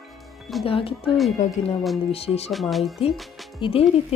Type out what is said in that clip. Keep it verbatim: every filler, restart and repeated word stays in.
ಇದಾಗಿತ್ತು ಇವಾಗಿನ ಒಂದು ವಿಶೇಷ ಮಾಹಿತಿ. ಇದೇ ರೀತಿ.